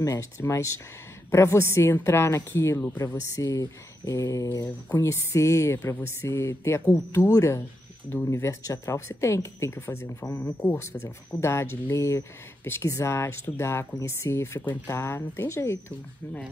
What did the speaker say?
Mestre, mas para você entrar naquilo, para você conhecer, para você ter a cultura do universo teatral, você tem que fazer um curso, fazer uma faculdade, ler, pesquisar, estudar, conhecer, frequentar, não tem jeito, né?